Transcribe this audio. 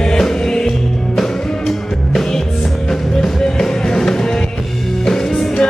It's.